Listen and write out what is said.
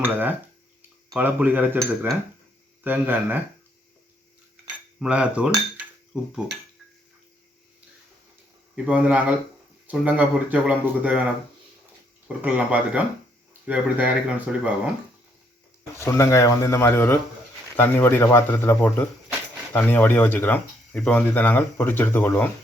மிளகாய், பழப்புளி கரைச்சி எடுத்துக்கிறேன், தேங்காய் எண்ணெய், மிளகாத்தூள், உப்பு. இப்போ வந்து நாங்கள் சுண்டங்காய் பொரிச்ச குழம்புக்கு தேவையான பொருட்கள்லாம் பார்த்துட்டோம். இதை எப்படி தயாரிக்கணும்னு சொல்லி பார்ப்போம். சுண்டங்காயை வந்து இந்த மாதிரி ஒரு தண்ணி வடிகிற பாத்திரத்தில் போட்டு தண்ணியை வடிய வச்சுக்கிறோம். இப்போ வந்து இதை நாங்கள் பொரிச்சு எடுத்துக்கொள்வோம்.